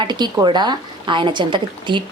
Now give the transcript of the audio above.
నాటికి కూడా ఆయన చెంతకు.